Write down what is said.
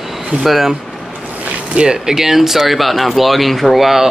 But yeah, again, sorry about not vlogging for a while.